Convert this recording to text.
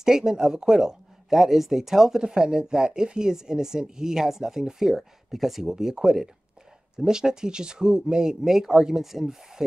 Statement of acquittal. That is, they tell the defendant that if he is innocent, he has nothing to fear, because he will be acquitted. The Mishna teaches who may make arguments in